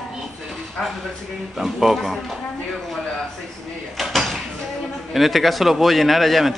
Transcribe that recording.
Tampoco. En este caso lo puedo llenar allá.